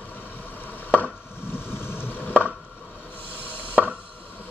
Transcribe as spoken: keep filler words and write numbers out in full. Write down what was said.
(no speech)